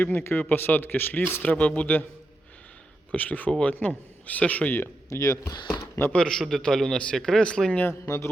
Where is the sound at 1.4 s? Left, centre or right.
Left.